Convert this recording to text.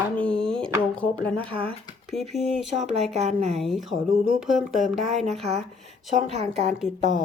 นี้ลงครบแล้วนะคะ พี่ๆชอบรายการไหนขอดูรูปเพิ่มเติมได้นะคะ ช่องทางการติดต่อ